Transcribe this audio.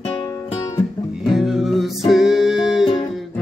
You said.